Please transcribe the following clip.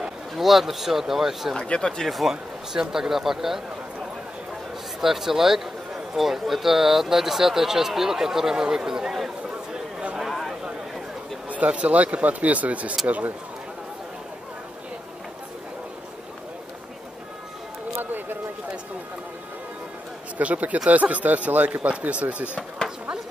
Ну ладно, все, давай всем. А где тот телефон? Всем тогда пока. Ставьте лайк. О, это 1/10 часть пива, которую мы выпили. Ставьте лайк и подписывайтесь, скажи. Не могу, я говорю на китайскому каналу. Скажи по-китайски, ставьте лайк и подписывайтесь.